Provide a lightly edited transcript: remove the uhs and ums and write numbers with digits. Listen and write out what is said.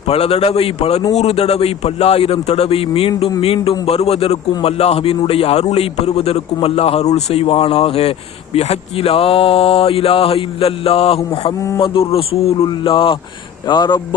பல தடவை, பல நூறு தடவை, பல்லாயிரம் தடவை மீண்டும் மீண்டும் வருவதற்கும் அல்லாஹ்வினுடைய அருளை பெறுவதற்கும் அல்லாஹ் அருள் செய்வானாக. பிஹக்கி லா இலாஹ இல்லல்லாஹு முஹம்மதுர் ரசூலுல்லாஹ். யா ரப்ப.